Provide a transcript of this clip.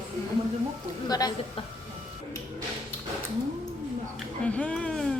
먼저 먹고. 그래. 알겠다.